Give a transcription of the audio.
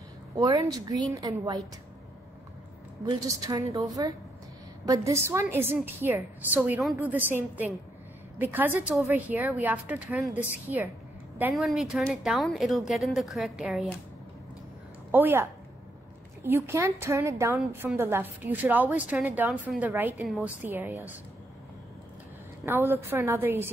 Orange, green, and white. We'll just turn it over. But this one isn't here, so we don't do the same thing. Because it's over here, we have to turn this here. Then when we turn it down, it'll get in the correct area. Oh yeah, you can't turn it down from the left. You should always turn it down from the right in most of the areas. Now we'll look for another easy.